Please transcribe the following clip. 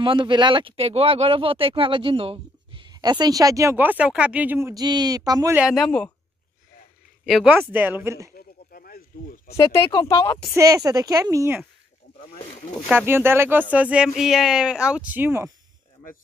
Mano Vilela que pegou, agora eu voltei com ela de novo. Essa enxadinha eu gosto, é o cabinho pra mulher, né, amor? Eu gosto dela. Eu vou comprar mais duas. Você tem que comprar uma pra você, essa daqui é minha. Vou comprar mais duas. O cabinho dela é gostoso e é altinho, ó. É, mas